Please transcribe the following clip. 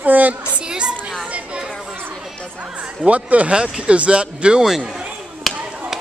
Front. Seriously? What the heck is that doing?